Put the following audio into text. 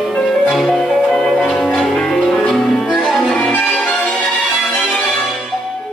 (no speech)